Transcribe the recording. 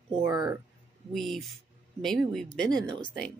Or maybe we've been in those things.